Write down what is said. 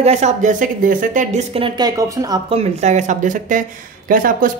Guys आप जैसे कि देख सकते हैं डिस्कनेक्ट का एक ऑप्शन आपको मिलता है। गाइस आप देख सकते हैं गाइस आपको इस